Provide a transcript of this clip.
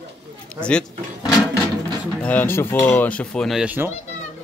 زيد. نشوفوا هنايا شنو.